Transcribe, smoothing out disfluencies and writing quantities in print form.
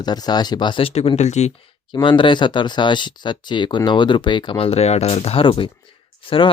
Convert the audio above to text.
662 क्विंटलची. किमान दर आहे 7,789 रुपये, कमाल दर आहे 8,010 रुपये. सर्व.